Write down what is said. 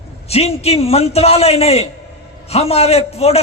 जिनकी मंत्रालय ने हमारे प्रोडक्ट।